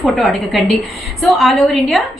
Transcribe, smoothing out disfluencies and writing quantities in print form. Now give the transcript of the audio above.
Photo అడగకండి. So all over India.